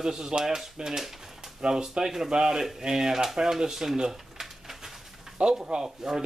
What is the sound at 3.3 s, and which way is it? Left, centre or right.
Pigeon, centre.